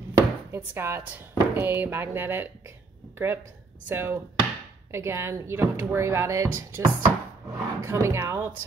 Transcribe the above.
It's got a magnetic grip, so again, you don't have to worry about it just coming out.